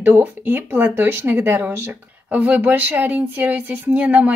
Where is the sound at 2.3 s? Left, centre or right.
Right.